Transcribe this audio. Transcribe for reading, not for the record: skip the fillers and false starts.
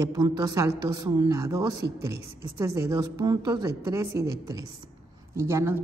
De puntos altos 1, 2 y 3. Este es de 2 puntos, de 3 y de 3. Y ya nos